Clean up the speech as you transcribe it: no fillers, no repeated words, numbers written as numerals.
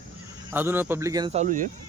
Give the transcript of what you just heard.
अजून पब्लिक येणं चालूच आहे.